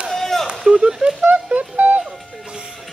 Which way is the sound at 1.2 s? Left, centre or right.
Right.